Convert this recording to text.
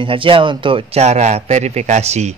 Ini saja untuk cara verifikasi.